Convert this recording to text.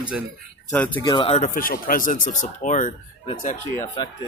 And to get an artificial presence of support, and it's actually affected.